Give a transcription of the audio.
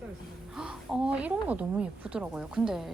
이런 거 너무 예쁘더라고요. 근데.